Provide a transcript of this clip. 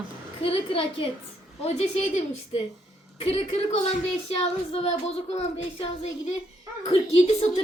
Kırık raket. Hoca şey demişti. Kırık olan bir eşyanızla veya bozuk olan bir eşyanızla ilgili 47 satır.